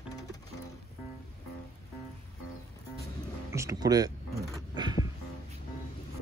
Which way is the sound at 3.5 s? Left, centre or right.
Centre.